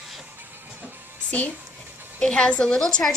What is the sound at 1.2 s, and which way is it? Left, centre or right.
A woman's voice, left.